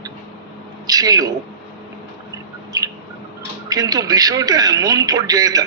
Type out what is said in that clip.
ছিল, কিন্তু বিষয়টা এমন পর্যায়ে।